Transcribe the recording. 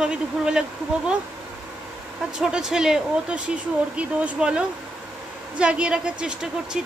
আমি দুপুরবেলা ঘুমাবো। আর ছোট ছেলে, ও তো শিশু, ওর কি দোষ বলো? জাগিয়ে রাখার চেষ্টা করছি।